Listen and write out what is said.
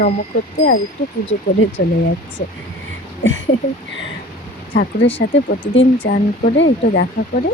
নম করতে আর একটু পুজো করে চলে যাচ্ছে। ঠাকুরের সাথে প্রতিদিন চান করে একটু দেখা করে।